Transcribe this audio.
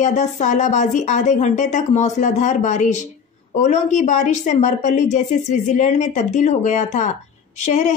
ज़्यादा सालाबाजी आधे घंटे तक मौसलाधार बारिश। ओलों की बारिश से मरपल्ली जैसे स्विट्जरलैंड में तब्दील हो गया था। शहर।